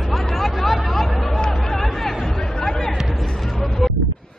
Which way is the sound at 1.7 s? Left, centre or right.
Centre.